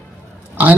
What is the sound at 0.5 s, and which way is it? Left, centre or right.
Speech, centre.